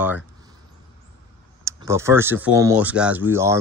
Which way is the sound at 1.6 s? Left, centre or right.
Centre.